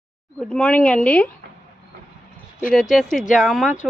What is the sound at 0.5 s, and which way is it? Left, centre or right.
Speech, centre.